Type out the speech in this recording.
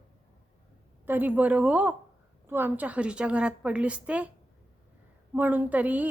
तरी बरं हो, तू आमच्या हरीच्या घरात पडलीस ते, म्हणून तरी.